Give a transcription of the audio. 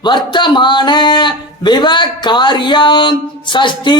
வர்த்தமான விவகாரியாம் சஷ்டி.